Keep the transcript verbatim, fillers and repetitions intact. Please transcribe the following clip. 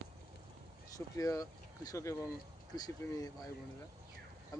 সুপ্রিয় কৃষক এবং কৃষিপ্রেমী ভাই বোনেরা।